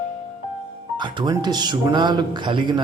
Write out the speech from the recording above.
అటువంటి సుగుణాలు కలిగిన.